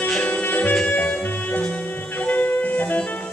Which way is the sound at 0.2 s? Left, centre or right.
Left.